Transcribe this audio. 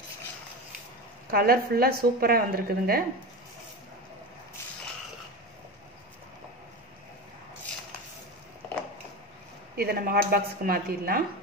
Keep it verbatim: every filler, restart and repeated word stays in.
கலர்ஃபுல்லாக சூப்பராக வந்திருக்குதுங்க. இதை நம்ம ஹாட் பாக்ஸுக்கு மாற்றிடலாம்.